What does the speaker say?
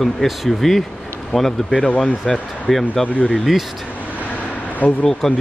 SUV, one of the better ones that BMW released. Overall condition.